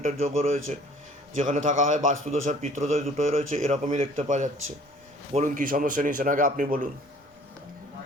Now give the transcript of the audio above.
যোগও রয়েছে। যেখানে থাকা হয় বাস্তুদোষ আর পিতৃদোষ দুটোই রয়েছে, এরকমই দেখতে পাওয়া যাচ্ছে। বলুন কী সমস্যা নিয়েছেন, আগে আপনি বলুন।